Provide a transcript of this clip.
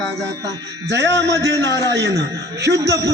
जाता जयामध्ये नारायण शुद्ध.